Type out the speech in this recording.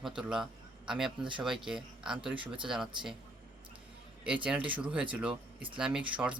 রহমতুল্লাহ। আমি আপনাদের সবাইকে আন্তরিক শুভেচ্ছা জানাচ্ছি। এই চ্যানেলটি শুরু হয়েছিল ইসলামিক শর্টস।